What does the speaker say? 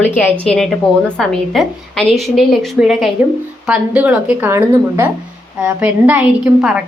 Catch ചെയ്യാനായിട്ട് പോകുന്ന സമയത്ത് അനീഷിന്റെയും ലക്ഷ്മിയുടെ കയ്യിലും പന്തുകളൊക്കെ കാണുന്നുമുണ്ട്. അപ്പോൾ എന്തായിരിക്കും?